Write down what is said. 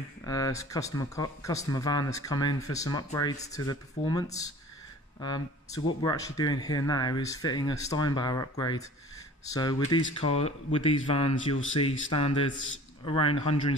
Customer van has come in for some upgrades to the performance. So what we're actually doing here now is fitting a Steinbauer upgrade. So with these vans, you'll see standards around